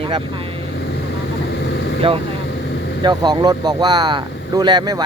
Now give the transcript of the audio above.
นี่ครับ เจ้าของรถบอกว่าดูแลไม่ไหว